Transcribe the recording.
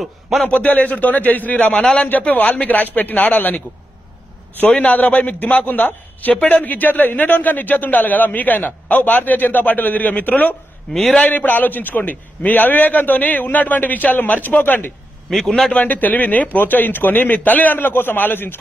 మనం పొద్దుగా లేచుడుతోనే జై శ్రీరామ్ అనాలని చెప్పి వాల్మీకి రాసి పెట్టిన ఆడాలా నీకు? సోయి నాదరాబాయ్, మీకు దిమాకుందా? చెప్పేయడానికి ఇజ్జత్ లేదు, వినడానికి ఇజ్జత్ ఉండాలి కదా మీకైనా. అవు భారతీయ జనతా పార్టీలో తిరిగే మిత్రులు మీరైనా ఇప్పుడు ఆలోచించుకోండి. మీ అవివేకంతో ఉన్నటువంటి విషయాలు మర్చిపోకండి. మీకున్నటువంటి తెలివిని ప్రోత్సహించుకొని మీ తల్లిదండ్రుల కోసం ఆలోచించుకోండి.